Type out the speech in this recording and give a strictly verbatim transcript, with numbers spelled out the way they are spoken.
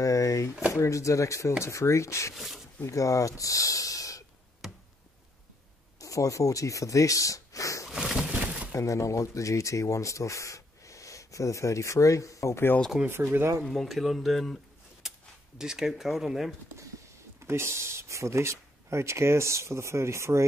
A three hundred Z X filter for each. We got five forty for this, and then I like the G T one stuff for the thirty-three. O P L's coming through with that. Monkey London discount code on them. This for this. H K S for the thirty-three.